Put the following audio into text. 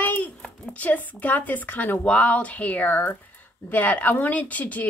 I just got this kind of wild hair that I wanted to do.